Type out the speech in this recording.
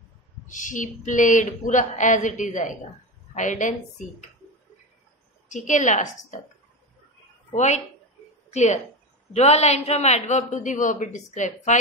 She played, पूरा as it is आएगा, hide and seek, ठीक है, last तक। Quite clear. Draw line from adverb to the verb it describe.